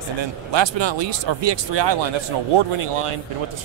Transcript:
And then last but not least, our VX3i line. That's an award-winning line, been with us